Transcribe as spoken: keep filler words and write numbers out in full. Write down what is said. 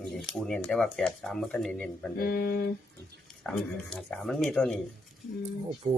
นี่ปูเน้นแต่ว่าแปดสามมันก็เน้นๆปานใด อืม สามห้าสามมันมีตัวนี้ อืม โอ้ปู